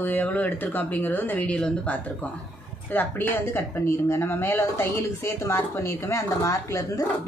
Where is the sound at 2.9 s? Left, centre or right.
Left.